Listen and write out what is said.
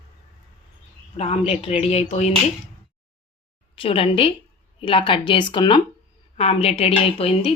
ఇప్పుడు omelette ready అయిపోయింది. చూడండి, ఇలా కట్ చేసుకున్నాం. ఆమ్లెట్ రెడీ అయిపోయింది.